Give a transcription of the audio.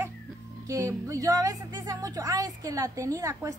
Que yo a veces dicen mucho, ah, es que la tenida cuesta.